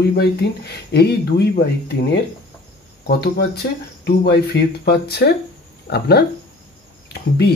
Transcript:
2/3। এই 2/3-এর কত পাচ্ছে? 2/5 পাচ্ছে আপনার বি।